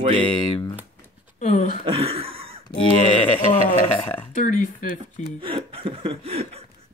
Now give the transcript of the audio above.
Game. Ugh. Yeah. 30-50.